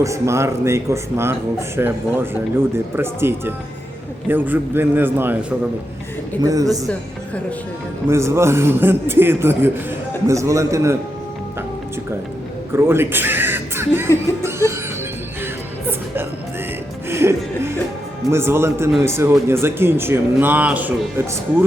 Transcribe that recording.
Кошмарний кошмар вообще, боже, люди, простите. Я вже, блін, не знаю, що робити. Это просто хорошее вино. Ми з Валентиною. Так, чекайте. Кролики. Ми з Валентиною сьогодні закінчуємо нашу екскурсію.